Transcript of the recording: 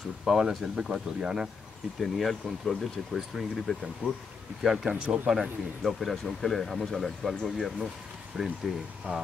Usurpaba la selva ecuatoriana y tenía el control del secuestro de Ingrid Betancourt, y que alcanzó para que la operación que le dejamos al actual gobierno frente a